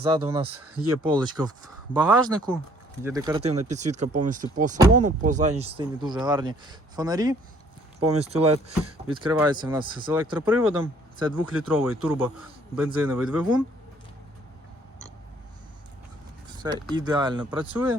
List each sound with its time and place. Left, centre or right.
0.0 s speech: centre
16.9 s speech: centre